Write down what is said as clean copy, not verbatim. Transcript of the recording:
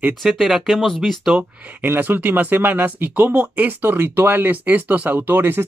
etcétera, que hemos visto en las últimas semanas y cómo estos rituales, estos autores,